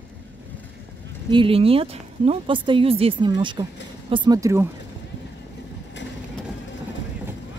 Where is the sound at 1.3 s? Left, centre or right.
Right.